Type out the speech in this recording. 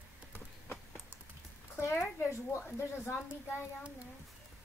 Claire, there's a zombie guy down there.